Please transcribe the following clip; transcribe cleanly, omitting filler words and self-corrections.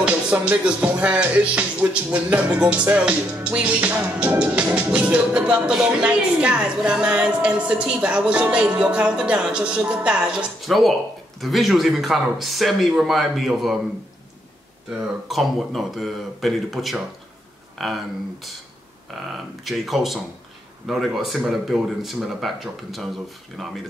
Some niggas gon' have issues with you and never gon' tell you. We filled the Buffalo night skies with our minds and sativa. I was your lady, your confidant, your sugar thighs. Your... You know what? The visuals even kind of semi remind me of the Benny the Butcher and J. Cole song. You know, they got a similar building, similar backdrop in terms of, you know what I mean, the